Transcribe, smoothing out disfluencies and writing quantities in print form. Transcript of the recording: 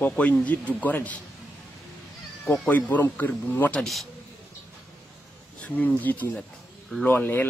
Kookoy njiit ju goradi, kookoy borom kër bu motadi. Suñu njiit yi nag loolee.